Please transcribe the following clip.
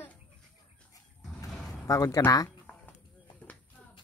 Pagod ka na?